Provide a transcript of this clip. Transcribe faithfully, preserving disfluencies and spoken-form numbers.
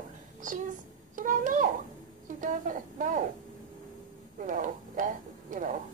She's, she don't know. She doesn't know. You know, that, you know.